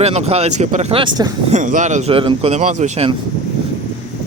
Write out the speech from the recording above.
Ринок Галицьке перехрестя. Зараз вже ринку нема, звичайно.